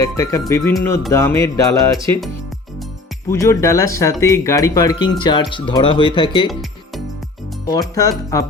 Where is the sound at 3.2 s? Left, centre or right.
Centre.